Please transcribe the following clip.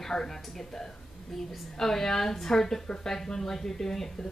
Hard not to get the leaves. Oh yeah, it's hard to perfect when like you're doing it for the